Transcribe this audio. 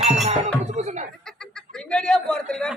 நானும் புசு புசுன்னு. பின்னாடியே போறதுல.